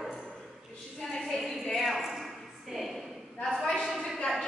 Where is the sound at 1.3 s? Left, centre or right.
Centre.